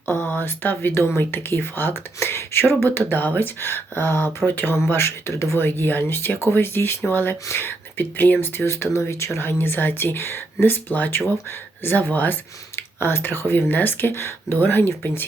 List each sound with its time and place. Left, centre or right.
0.0 s speech: left
12.7 s speech: left